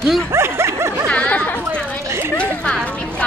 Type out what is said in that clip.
ฝาก